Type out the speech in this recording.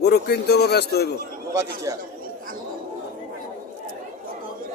গরু কিনতে হইব, ব্যস্ত হইব। দিচ্ছে।